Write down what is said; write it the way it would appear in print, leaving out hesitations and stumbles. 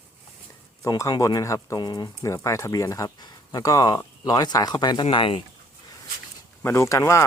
ตรงข้างบนนี่นะครับ ตรงเหนือป้ายทะเบียนนะครับ แล้วก็ร้อยสายเข้าไปด้านใน มาดูกันว่า